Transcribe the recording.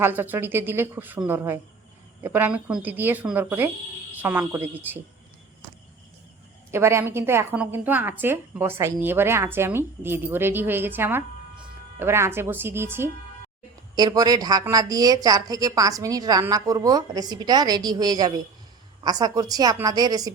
ঝাল চচ্চড়িতে দিলে খুব সুন্দর হয়। এরপর আমি খুন্তি দিয়ে সুন্দর করে সমান করে দিচ্ছি। এবারে আমি কিন্তু এখনও কিন্তু আঁচে বসাইনি, এবারে আঁচে আমি দিয়ে দিব। রেডি হয়ে গেছে আমার। এবারে আঁচে বসিয়ে দিয়েছি। এরপরে ঢাকনা দিয়ে 4 থেকে 5 মিনিট রান্না করব। রেসিপিটা রেডি হয়ে যাবে। আশা করছি আপনাদের রেসিপি।